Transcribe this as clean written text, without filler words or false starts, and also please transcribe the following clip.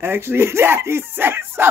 Actually, Daddy said something.